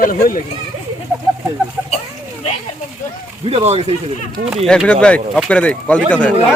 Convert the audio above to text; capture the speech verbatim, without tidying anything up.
দুইটা পাওয়া গেছে এই সাইজের। এ খুশাদ ভাই, অফ করে দেই, কল দিতেছে।